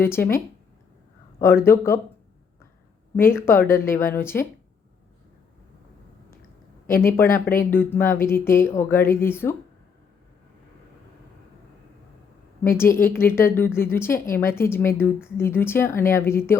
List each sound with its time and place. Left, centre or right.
0.0 s speech: centre
1.6 s speech: centre
3.2 s speech: centre
6.8 s speech: left
7.1 s speech: centre
12.6 s speech: centre